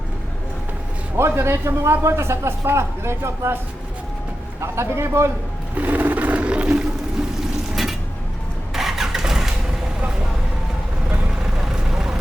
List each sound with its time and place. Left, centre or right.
1.1 s a man's voice: right
4.6 s a man's voice: right
5.7 s toilet flush: right
8.7 s vehicle: centre
11.7 s vehicle: centre